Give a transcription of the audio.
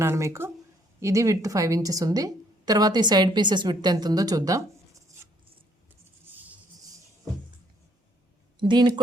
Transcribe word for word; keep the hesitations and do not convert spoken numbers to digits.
మీకు. ఇది width five inches ఉంది. తర్వాత ఈ side pieces width ఎంత ఉందో చూద్దాం. దీనికి.